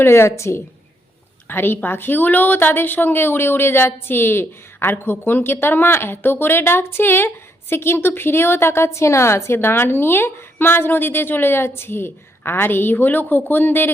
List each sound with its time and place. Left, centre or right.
0.0 s a woman's voice: left